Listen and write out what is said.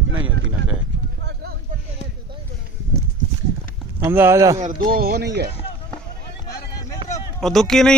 नहीं आती ना क्या। हमजा आ जा। यार दो हो नहीं है। और दुखी नहीं।